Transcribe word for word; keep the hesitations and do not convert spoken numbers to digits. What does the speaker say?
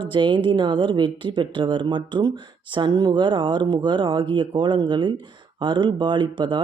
ஜெயந்திநாதர் வெற்றி பெற்றவர் மற்றும் சண்முகர், ஆறுமுகர் ஆகிய கோலங்களில் அருள் பாலிப்பதால்.